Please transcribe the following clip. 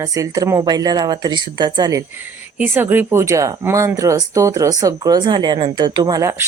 असेल तर मोबाईलला लावा तरीसुद्धा चालेल. ही सगळी पूजा, मंत्र, स्तोत्र सगळं झाल्यानंतर तुम्हाला.